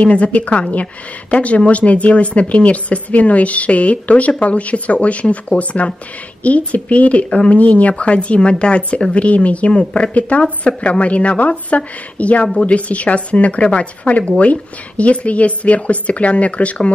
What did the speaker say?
Запекания. Также можно делать, например, со свиной шеей, тоже получится очень вкусно. И теперь мне необходимо дать время ему пропитаться, промариноваться. Я буду сейчас накрывать фольгой. Если есть сверху стеклянная крышка,